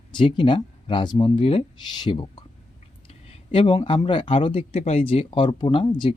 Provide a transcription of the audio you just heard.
যে কিনা রাজমন্দিরের সেবক। এবং আমরা আরও দেখতে পাই যে অর্পণা, যে